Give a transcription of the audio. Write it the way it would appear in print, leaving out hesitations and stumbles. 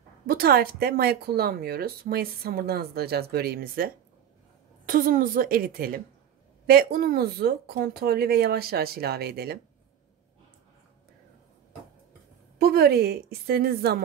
Bu tarifte maya kullanmıyoruz. Mayasız hamurdan hazırlayacağız böreğimizi. Tuzumuzu eritelim ve unumuzu kontrollü ve yavaş yavaş ilave edelim. Bu böreği istediğiniz zaman